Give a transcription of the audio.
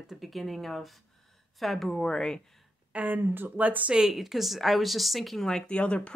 At the beginning of February. And let's say, because I was just thinking like the other